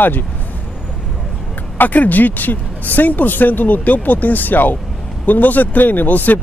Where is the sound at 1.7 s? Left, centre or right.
Left.